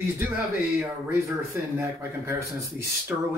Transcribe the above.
These do have a razor thin neck by comparison. It's the Sterling.